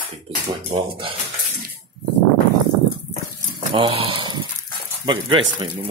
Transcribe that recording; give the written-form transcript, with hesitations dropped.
Tikpat baigi balta. Ah, baigi gaismība.